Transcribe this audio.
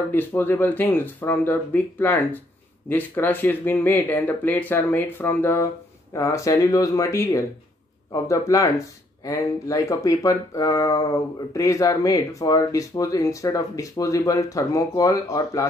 Disposable things from the big plants, this crush is being made and the plates are made from the cellulose material of the plants, and like a paper trays are made for dispose instead of disposable thermocol or plastic.